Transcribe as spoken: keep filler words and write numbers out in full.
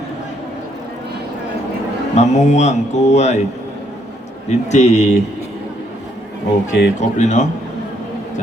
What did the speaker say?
มะม่วงกล้วย ลิ้นจี่ โอเค ครบเลยเนาะ